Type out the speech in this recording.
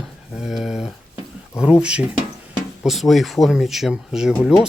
Грубший по своїй формі, чим Жигульовський.